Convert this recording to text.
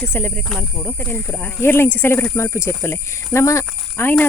Celebrate ಮಲ್ಪೊಡು ಪೂರ ಏರ್ಲ ಇಂಚ ಸೆಲೆಬ್ರೇಟ್ ಮಲ್ಪುಜೆರ್ತಲೆ ನಮ್ಮ ಆಯ್ನ.